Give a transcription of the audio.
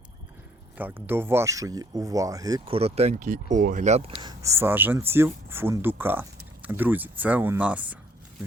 Так, до вашої уваги коротенький огляд саджанців фундука. Друзі, це у нас